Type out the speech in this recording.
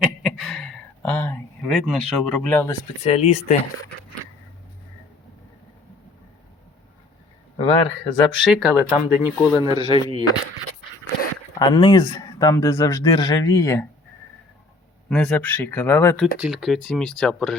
Ай, видно, що обробляли спеціалісти. Верх запшикали там, де ніколи не ржавіє. А низ, там, де завжди ржавіє, не запшикали. Але тут тільки оці місця поржавіли.